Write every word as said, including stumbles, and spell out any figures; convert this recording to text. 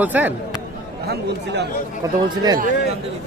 বলছেন? বলছিলাম। কত বলছিলেন?